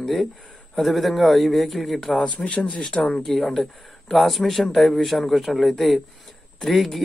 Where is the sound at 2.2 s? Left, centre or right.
Left.